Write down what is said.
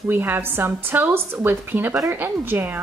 We have some toast with peanut butter and jam.